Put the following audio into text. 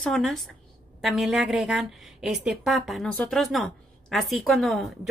Personas también le agregan papa, nosotros no. Así cuando yo